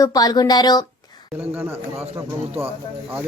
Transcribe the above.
పాల్గొన్నారు. తెలంగాణ రాష్ట్ర ప్రభుత్వ.